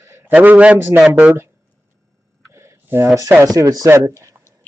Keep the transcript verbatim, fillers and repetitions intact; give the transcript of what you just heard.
Everyone's numbered. Yeah, I was trying to see if it said it.